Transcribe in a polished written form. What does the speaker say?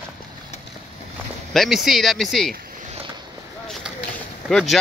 Let me see, let me see. Good job.